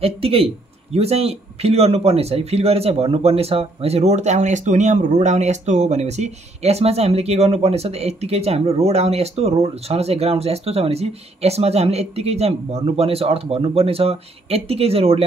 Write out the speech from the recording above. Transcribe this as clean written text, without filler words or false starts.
यत्तिकै यो चाहिँ फिल गर्नुपर्ने छ है, फिल गरेर चाहिँ भर्नुपर्ने छ। भनेपछि रोड चाहिँ आउने यस्तो हो नि, हाम्रो रोड आउने यस्तो हो भनेपछि यसमा चाहिँ हामीले के गर्नुपर्ने छ त, यत्तिकै चाहिँ हाम्रो रोड आउने यस्तो रोड छ चाहिँ ग्राउन्ड चाहिँ यस्तो छ भनेपछि यसमा चाहिँ हामीले यत्तिकै चाहिँ भर्नुपर्ने छ, अर्थ भर्नुपर्ने छ। यत्तिकै चाहिँ रोडले।